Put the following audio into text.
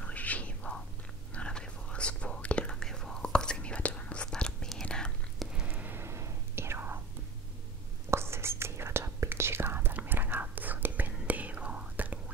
Non uscivo, non avevo sfoghi, non avevo cose che mi facevano star bene, ero ossessiva, cioè appiccicata al mio ragazzo, dipendevo da lui.